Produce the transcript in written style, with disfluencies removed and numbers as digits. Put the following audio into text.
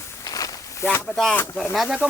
કે આ બધા ઘરના છે કે?